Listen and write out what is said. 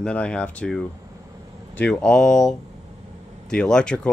And then I have to do all the electrical.